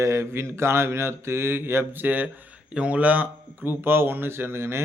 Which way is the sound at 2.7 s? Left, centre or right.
Right.